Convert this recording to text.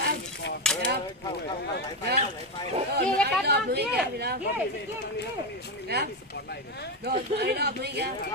กี้อย่ากัดน้องกี้กี้กี้กี้ โดนไปรอบนี้ครับ